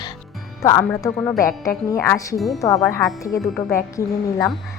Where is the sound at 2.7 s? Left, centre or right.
Centre.